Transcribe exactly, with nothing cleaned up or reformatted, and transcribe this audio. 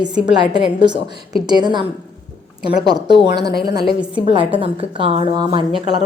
വിസിബിളായിട്ട് രണ്ട് ദിവസം പിറ്റേന്ന് നമ്മൾ പുറത്ത് പോകണമെന്നുണ്ടെങ്കിൽ നല്ല വിസിബിളായിട്ട് നമുക്ക് കാണും ആ മഞ്ഞ കളർ.